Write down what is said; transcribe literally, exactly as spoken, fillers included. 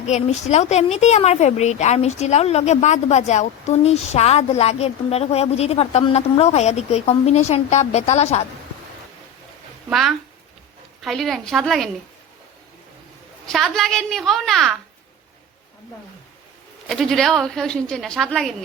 মিষ্টি লাউ তো এমনিতেই আমার ফেভারিট, আর মিষ্টি লাউর লগে ভাত ভাজা অতনি স্বাদ লাগে, তোমরা হইয়া বুঝাইতে পারতাম না, তোমরাও খাইয়া দেখি ওই কম্বিনেশনটা বেতালা স্বাদ। মা খাইলি রানি, স্বাদ লাগেননি? স্বাদ লাগেননি হও না, একটু জুড়ে কেউ শুনছেন না, স্বাদ লাগেননি?